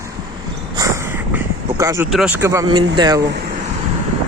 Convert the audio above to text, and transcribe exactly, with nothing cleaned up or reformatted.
Покажу трошки вам Мінделу.